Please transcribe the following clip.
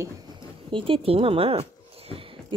E tetinho, mamã.